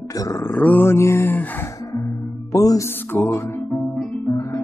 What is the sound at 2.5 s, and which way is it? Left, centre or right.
Music, left.